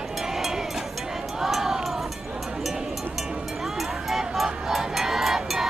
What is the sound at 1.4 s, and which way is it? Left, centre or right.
Music, centre.